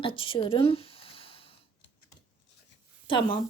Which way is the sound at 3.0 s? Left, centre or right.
Centre.